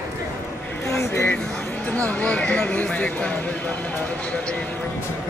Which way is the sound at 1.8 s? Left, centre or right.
Centre.